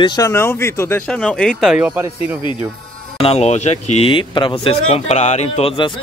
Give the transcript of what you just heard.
Deixa não, Vitor, deixa não. Eita, eu apareci no vídeo. Na loja aqui, pra vocês comprarem todas as